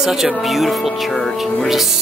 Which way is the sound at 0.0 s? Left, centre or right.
Centre.